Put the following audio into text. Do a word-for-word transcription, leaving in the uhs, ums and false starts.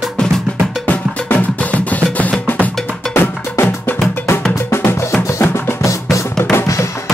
(no speech)